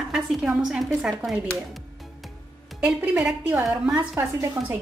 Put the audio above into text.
Así que vamos a empezar con el video. El primer activador más fácil de conseguir.